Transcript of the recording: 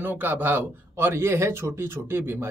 का भाव और ये है छोटी छोटी बीमारी।